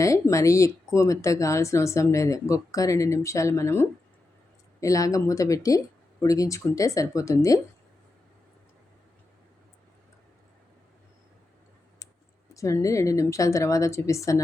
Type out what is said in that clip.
మరీ ఎక్కువ మెత్తగా కావాల్సిన అవసరం లేదు. ఒక్క 2 నిమిషాలు మనము ఇలాగ మూత పెట్టి ఉడికించుకుంటే సరిపోతుంది. చూడండి, 2 నిమిషాల తర్వాత చూపిస్తాను.